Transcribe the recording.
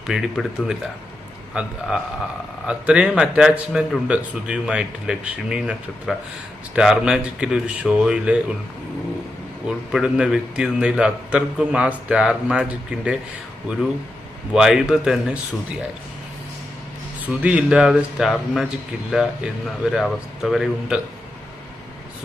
പേടിപ്പെടുത്തുന്നില്ല. അത്രയും അറ്റാച്ച്മെന്റ് ഉണ്ട് സുധിയുമായിട്ട്. ലക്ഷ്മി നക്ഷത്ര സ്റ്റാർ മാജിക്കിൽ ഒരു ഷോയിലെ ഉൾപ്പെടുന്ന വ്യക്തി എന്നതിൽ അത്രക്കും ആ സ്റ്റാർ മാജിക്കിന്റെ ഒരു വൈബ് തന്നെ സുധിയായിരുന്നു. സുധി ഇല്ലാതെ സ്റ്റാർ മാജിക് ഇല്ല എന്ന ഒരവസ്ഥ വരെ ഉണ്ട്.